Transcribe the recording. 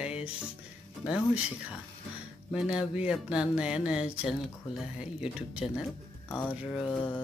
Guys, मैं हूँ शिखा। मैंने अभी अपना नया नया चैनल खोला है, यूट्यूब चैनल, और।